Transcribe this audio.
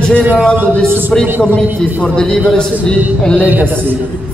General of the Supreme Committee for Delivery and Legacy.